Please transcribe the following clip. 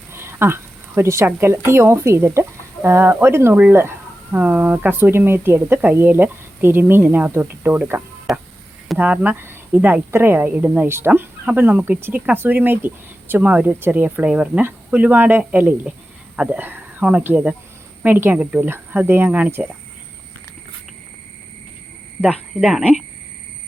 ഒരു ശകല തീ ഓഫ് ചെയ്തിട്ട് ഒരു നുള്ള് കസൂരി മേത്തി എടുത്ത് കയ്യിൽ തിരുമ്മി ഇതിനകത്തോട്ടിട്ട് കൊടുക്കാം. സാധാരണ ഇതാ ഇത്രയാണ് ഇടുന്ന ഇഷ്ടം. അപ്പം നമുക്ക് ഇച്ചിരി കസൂരി മേത്തി ചുമ്മാ ഒരു ചെറിയ ഫ്ലേവറിന് ഉലുവാടെ ഇലയില്ലേ, അത് ഉണക്കിയത് മേടിക്കാൻ കിട്ടുമല്ലോ, അത് ഞാൻ കാണിച്ചു തരാം. ഇതാണേ.